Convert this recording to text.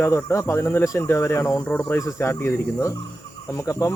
തൊട്ട് 11 ലക്ഷം രൂപ വരെയാണ് on road price start ചെയ്തിരിക്കുന്നത്. നമുക്കപ്പം.